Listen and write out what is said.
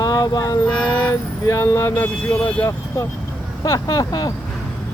Yapan lan? Bir yanlarına bir şey olacak.